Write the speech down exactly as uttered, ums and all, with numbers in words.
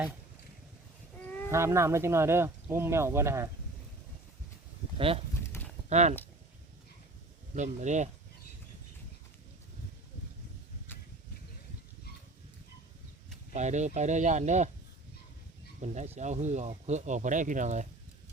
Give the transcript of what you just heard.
ห้ามน้ำเลยจังหน่อยเด้อมุมแมวบ่นะฮะ ฮะ ห่าน เริ่มเลยเด้อ ไปเด้อไปเด้อย่านเด้อ คนได้สิเอาฮือออกเพื่อออกไปได้พี่น้องเลย